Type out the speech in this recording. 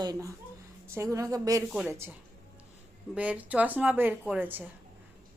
না, সেগুলোকে বের করেছে, চশমা বের করেছে।